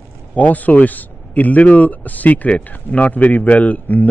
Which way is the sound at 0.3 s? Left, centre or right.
Left.